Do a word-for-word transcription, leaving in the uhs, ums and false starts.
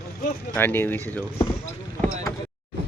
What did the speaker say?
નાની એવી છે જો.